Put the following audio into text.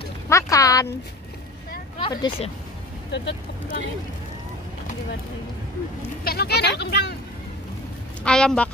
Makan. Pedes ya. Ayam bakar.